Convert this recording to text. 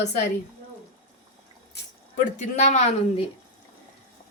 ఒకసారి ఇప్పుడు తిందామా అని ఉంది.